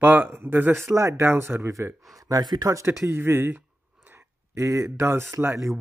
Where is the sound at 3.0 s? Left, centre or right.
Right.